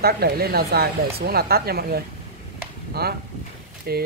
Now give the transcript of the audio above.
Tắc đẩy lên là dài, đẩy xuống là tắt nha mọi người. Đó. Thì.